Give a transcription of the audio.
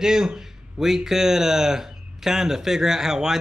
Do we could kind of figure out how wide